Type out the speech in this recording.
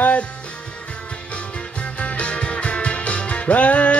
Right.